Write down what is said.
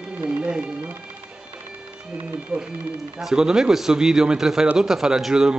È meglio, no? Si vede un po' più Secondo me questo video mentre fai la torta farà il giro del